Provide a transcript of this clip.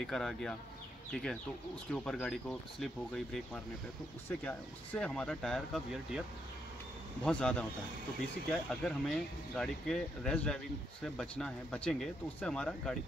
Breaker आ गया, ठीक है, तो उसके ऊपर गाड़ी को स्लिप हो गई ब्रेक मारने पे, तो उससे क्या है, उससे हमारा टायर का वियर टियर बहुत ज़्यादा होता है। तो बेसिक क्या है, अगर हमें गाड़ी के रैश ड्राइविंग से बचना है, बचेंगे तो उससे हमारा गाड़ी।